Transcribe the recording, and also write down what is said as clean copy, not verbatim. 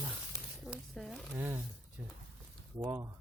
또 있어요? 예, 와.